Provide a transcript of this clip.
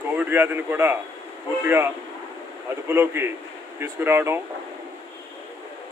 Covid వ్యాధిని కూడా పూర్తిగా అదుపులోకి తీసుకురావడం.